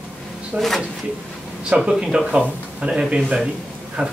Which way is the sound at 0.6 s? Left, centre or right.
Centre.